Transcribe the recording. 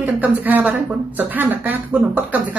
ទាំងកឹមសុខាបាត់ហើយបងស្ថានភាពធ្ងន់បំផុតកឹមសុខា។